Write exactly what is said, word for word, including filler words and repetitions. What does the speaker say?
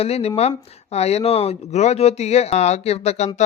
ನಿಮ್ಮ ಆ, ಏನು ಗೃಹ ಜ್ಯೋತಿಗೆ ಹಾಕಿರ್ತಕ್ಕಂಥ.